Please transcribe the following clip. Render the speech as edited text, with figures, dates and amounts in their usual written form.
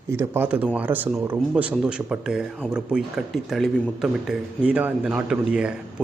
இதை பார்த்ததும் அரசனும் ரொம்ப சந்தோஷப்பட்டு அவரை போய் கட்டி தழுவி முத்தமிட்டு, நீ தான் இந்த நாட்டினுடைய